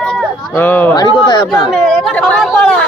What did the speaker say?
ও। বাড়ি কোথায় আপনার? এটা খামারপাড়া।